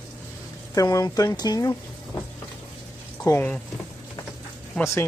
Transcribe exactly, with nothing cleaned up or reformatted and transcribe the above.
Então é um tanquinho com uma